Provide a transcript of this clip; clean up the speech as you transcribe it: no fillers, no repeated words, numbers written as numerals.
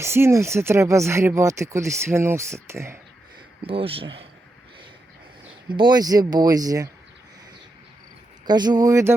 Сіно це треба згрібати, кудись виносити. Боже. Бозі, бозі. Кажу, Вові,